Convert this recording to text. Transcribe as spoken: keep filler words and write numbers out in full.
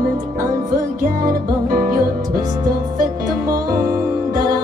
Unforgettable, your twist of it the moon.